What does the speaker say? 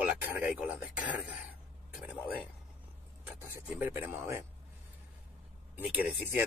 Con las cargas y con las descargas. Que veremos a ver. Que hasta septiembre veremos a ver. Ni que decir tiene.